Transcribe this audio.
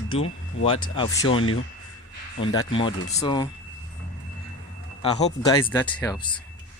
Do what I've shown you on that model. So I hope, guys, that helps.